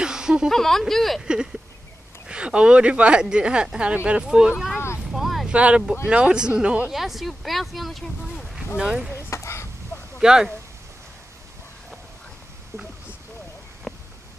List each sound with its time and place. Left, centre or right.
0.0 s a sound: centre
0.5 s speech: centre
1.2 s speech: centre
4.7 s vehicle: left
5.1 s vehicle: centre
5.5 s speech: centre
6.9 s speech: centre
8.7 s speech: centre
9.3 s a sound: left
10.1 s speech: centre
13.9 s a sound: centre